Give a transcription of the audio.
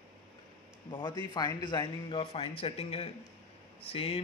बहुत ही fine designing और fine setting है। सेम।